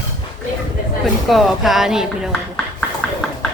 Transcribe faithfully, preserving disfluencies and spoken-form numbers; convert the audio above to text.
เพิ่นก่อพานี่พี่น้อง